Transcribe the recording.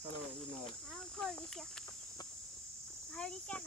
Hello, उ नहोला। खोलिस्यो।